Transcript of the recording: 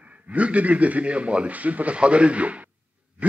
Büyük de bir defineye maliksin fakat haberin yok.